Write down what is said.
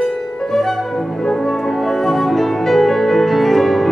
(no speech)